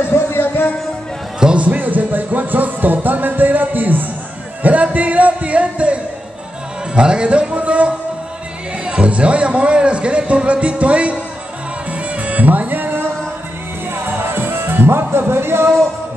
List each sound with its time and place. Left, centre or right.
0.0 s music: left
1.4 s music: right
4.6 s speech: right
7.0 s speech: right
11.9 s music: right